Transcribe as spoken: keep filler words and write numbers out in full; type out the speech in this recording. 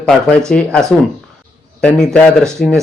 पाठवायचे असून त्यांनी त्या दृष्टीने.